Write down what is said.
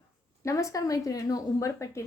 नमस्कार मैत्रिणींनो, उंबरपट्टी.